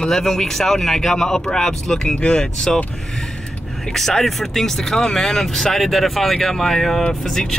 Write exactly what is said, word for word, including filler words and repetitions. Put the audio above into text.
eleven weeks out and I got my upper abs looking good. So excited for things to come, man. I'm excited that I finally got my uh, physique check.